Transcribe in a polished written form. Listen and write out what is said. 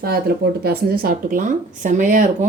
சாதத்தில் போட்டு பிசைஞ்சு சாப்பிட்டுக்கலாம். செமையாக இருக்கும்.